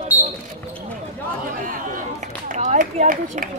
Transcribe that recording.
Ya hep yerde çekiyor.